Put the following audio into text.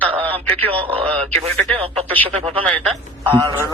থেকে কি বলে এটাকে, অপ্রত্যাশিত ঘটনা এটা। আর।